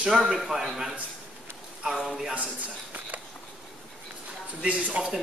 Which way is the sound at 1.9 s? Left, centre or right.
Centre.